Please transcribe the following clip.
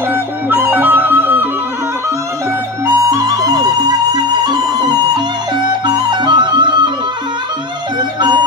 (no speech)